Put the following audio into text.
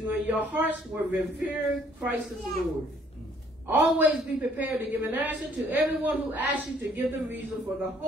You in your hearts will revere Christ as Lord. Always be prepared to give an answer to everyone who asks you to give the reason for the hope.